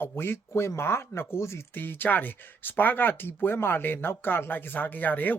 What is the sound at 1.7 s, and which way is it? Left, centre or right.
Speech, left.